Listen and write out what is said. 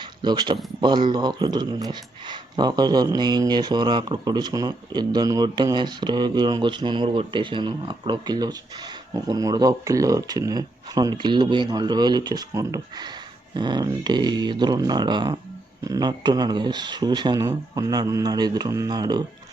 Locust అబ్బా local దొరికింది guys. Local దొరికిన ఏం చేసేవారు, అక్కడ కొట్టించుకున్నాను. ఇద్దరిని కొట్టాను గైస్. రివైవ్ వచ్చిన కూడా కొట్టేసాను. అక్కడ ఒక కిల్లు వచ్చింది, ముగ్గురు కొడితే ఒక కిల్లు వచ్చింది. 2 కిల్లు పోయింది. వాళ్ళు రివైవ్ చేసుకుంటారు అంటే ఎదురున్నాడా ఉన్నట్టున్నాడు గైస్. చూశాను, ఉన్నాడు ఎదురున్నాడు.